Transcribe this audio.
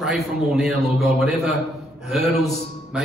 Pray for them all now, Lord God, whatever hurdles may